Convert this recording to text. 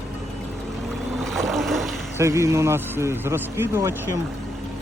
Це він у нас з розкидувачем.